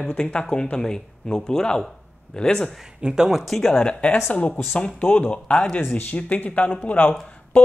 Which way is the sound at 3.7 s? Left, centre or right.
Left.